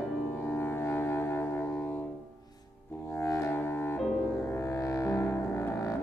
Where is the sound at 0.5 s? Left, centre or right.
Left.